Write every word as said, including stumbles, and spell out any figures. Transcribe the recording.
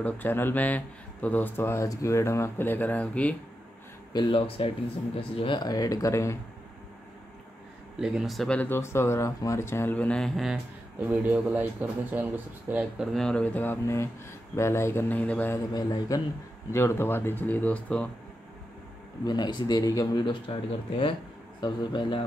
YouTube channel में। तो दोस्तों आज की वीडियो में आपको लेकर आया हूँ कि pill lock settings हम कैसे जो है ऐड करें। लेकिन उससे पहले दोस्तों अगर आप हमारे चैनल पर नए हैं तो वीडियो को लाइक कर दें, चैनल को सब्सक्राइब कर दें और अभी तक आपने बेल आइकन नहीं दबाया तो बेल आइकन जरूर दबा दें। चलिए दोस्तों बिना किसी देरी के हम वीडियो स्टार्ट करते हैं। सबसे पहले आप।